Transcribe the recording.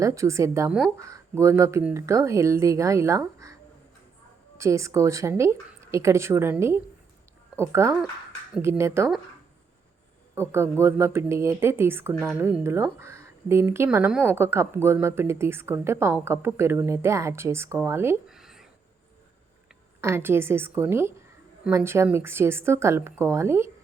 చూసేద్దాము. గోధుమ పిండితో హెల్తీగా ఇలా చేసుకోవచ్చండి. ఇక్కడ చూడండి, ఒక గిన్నెతో ఒక గోధుమ పిండి అయితే తీసుకున్నాను. ఇందులో దీనికి మనము ఒక కప్ గోధుమ పిండి తీసుకుంటే పావు కప్పు పెరుగునైతే యాడ్ చేసుకోవాలి. యాడ్ చేసేసుకొని మంచిగా మిక్స్ చేస్తూ కలుపుకోవాలి.